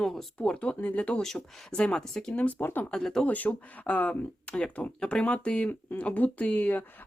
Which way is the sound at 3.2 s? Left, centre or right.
Left.